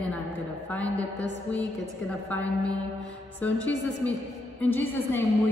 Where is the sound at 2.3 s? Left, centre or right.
Centre.